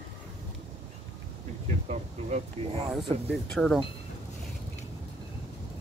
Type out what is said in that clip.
Wow, that's a big turtle.